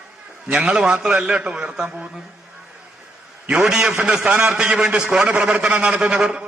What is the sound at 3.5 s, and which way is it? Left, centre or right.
A man's voice, centre.